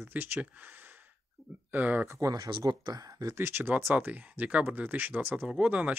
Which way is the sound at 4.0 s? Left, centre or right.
Right.